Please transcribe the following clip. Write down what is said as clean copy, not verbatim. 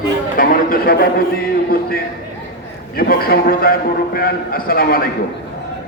সম্মানিত সভাপতি, উপস্থিত যুবক সম্প্রদায়, মুরব্বিয়ান, আসসালামু আলাইকুম।